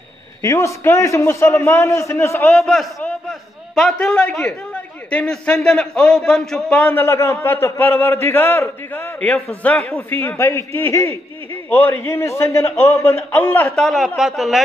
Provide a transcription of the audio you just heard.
یُس کٲنٛسہِ مُسلمان سٕنٛدِس عٲبس پتہٕ لگہِ، تٔمِس سٕنٛدٮ۪ن عٲبن چھُ پانہٕ لگان پتہٕ پروردگار۔ یفضحہ فی بیتہ، اور ییٚمِس سٕنٛدٮ۪ن عٲبن اللہ تعالیٰ پتہٕ لگہِ۔